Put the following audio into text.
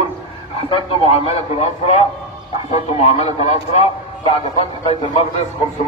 أحسنتم معاملة الأسرى، أحسنتم معاملة الأسرى بعد فتح بيت المقدس.